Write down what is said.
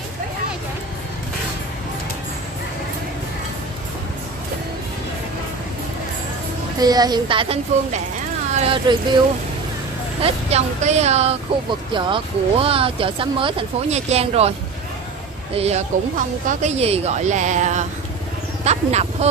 Thì hiện tại Thanh Phương đã review hết trong cái khu vực chợ của chợ Sắm Mới thành phố Nha Trang rồi. Thì cũng không có cái gì gọi là tấp nập hơn.